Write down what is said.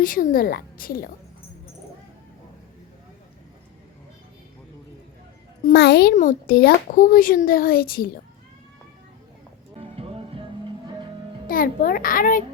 সুন্দর লাগছিল। মায়ের মূর্তিটা খুবই সুন্দর হয়েছিল। তারপর আরও।